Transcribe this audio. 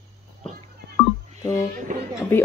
तो अभी।